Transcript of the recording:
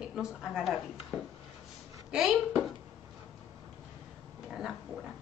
Nos haga la rifa. ¿Ok? Véanla por